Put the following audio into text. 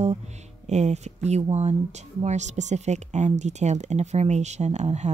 If you want more specific and detailed information on how